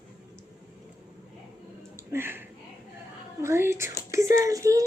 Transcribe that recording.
Ay çok güzel değil.